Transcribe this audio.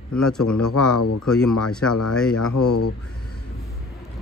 那种的话，我可以买下来，然后。